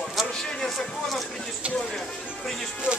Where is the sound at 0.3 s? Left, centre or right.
Centre.